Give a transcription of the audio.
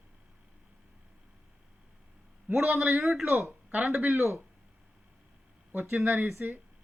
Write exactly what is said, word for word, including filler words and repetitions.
మూడు వందల యూనిట్లు కరెంటు బిల్లు వచ్చిందనేసి.